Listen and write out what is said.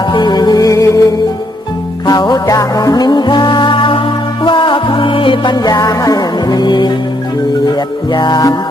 ปี เขาจะนินทา ว่าพี่ปัญญาไม่มีเหยียดยาม